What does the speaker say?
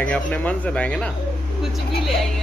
अपने मन से लाएंगे ना, कुछ भी ले आइए।